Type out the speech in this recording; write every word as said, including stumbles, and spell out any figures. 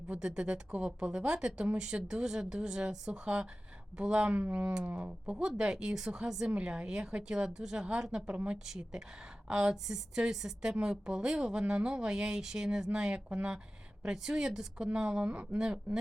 Буду додатково поливати, тому що дуже-дуже суха була погода і суха земля. І я хотіла дуже гарно промочити. А от з цією системою поливу, вона нова, я ще й не знаю, як вона працює досконало. Ну, не, не.